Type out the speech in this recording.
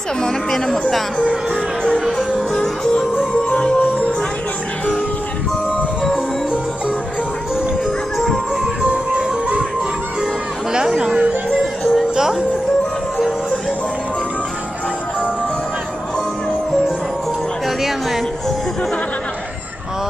什么那边那么大？Wala na. 走。漂亮哎。哦。